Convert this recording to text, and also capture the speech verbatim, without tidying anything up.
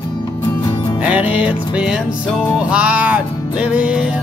And it's been so hard living.